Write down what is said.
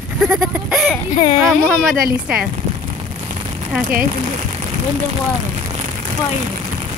Oh, Muhammad Ali style. Okay. In the water. Fire.